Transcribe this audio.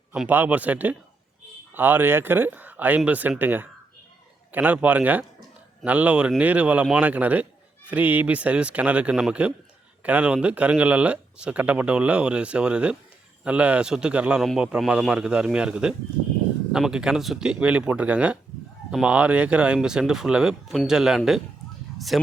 நம்ம பார்க்க போகிற சைட்டு 6 ஏக்கரு 50 சென்ட்டுங்க. கிணறு பாருங்கள், நல்ல ஒரு நீர் வளமான கிணறு. Free EB service கிணறு இருக்குது நமக்கு. கிணறு வந்து கருங்கல்லால் கட்டப்பட்ட உள்ள ஒரு செவர் இது. நல்ல சுற்றுக்கரெல்லாம் ரொம்ப பிரமாதமாக இருக்குது, அருமையாக இருக்குது. நமக்கு கிணறு சுற்றி வேலி போட்டிருக்காங்க. நம்ம 6 ஏக்கர் 50 சென்ட் ஃபுல்லாகவே புஞ்ச லேண்டு.